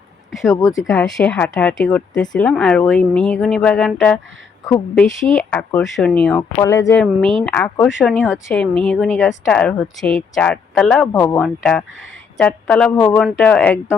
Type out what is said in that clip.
সবুজ ঘাসে হাঁটাহাঁটি করতেছিলাম। আর ওই মেহগনি বাগানটা খুব বেশি আকর্ষণীয়। কলেজের মেইন আকর্ষণই হচ্ছে এই মেহগনি গাছটা আর হচ্ছে এই চারতলা ভবনটা। চারতলা ভবনটা একদম।